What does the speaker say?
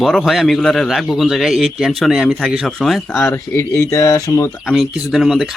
বড় হয় আমি এগুলো রাখবো কোন জায়গায়, এই টেনশনে আমি থাকি সবসময়। আর এইটা সম্ভবত আমি কিছুদিনের মধ্যে।